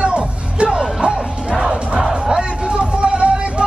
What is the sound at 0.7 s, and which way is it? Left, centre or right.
Music, centre.